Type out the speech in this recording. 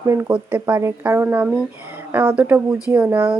করতে পারে, কারণ আমি অতটা বুঝিও না।